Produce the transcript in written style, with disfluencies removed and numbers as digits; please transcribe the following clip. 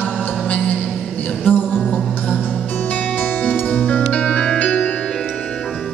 Medio loca.